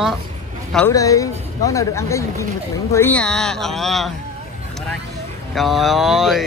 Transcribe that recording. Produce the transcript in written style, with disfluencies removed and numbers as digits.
Thử đi, nói nơi được ăn cái gì chiên vịt miễn phí nha. À. Trời ơi.